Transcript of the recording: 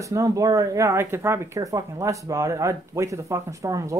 Snow blower, yeah, I could probably care fucking less about it. I'd wait till the fucking storm was